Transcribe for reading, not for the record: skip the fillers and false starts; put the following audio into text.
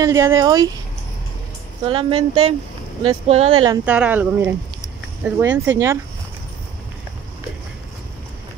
El día de hoy solamente les puedo adelantar algo, miren, les voy a enseñar.